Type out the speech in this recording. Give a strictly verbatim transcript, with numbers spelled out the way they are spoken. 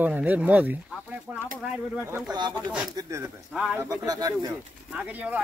મોદી. આપણે પણ આપણો રાઈડ વડવા. આ બધું બંધ કરી દે. હા, બકરા કાઢી દે. આગળ.